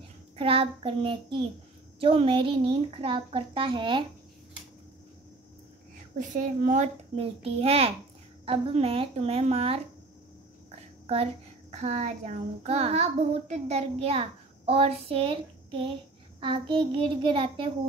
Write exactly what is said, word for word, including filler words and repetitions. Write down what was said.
खराब करने की। जो मेरी नींद खराब करता है उसे मौत मिलती है। अब मैं तुम्हें मार कर खा जाऊंगा। चूहा बहुत डर गया और शेर के आगे गिड़गिड़ाते हुए।